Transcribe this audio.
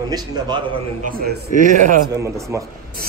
Nicht in der Badewanne im Wasser ist, wenn man das macht.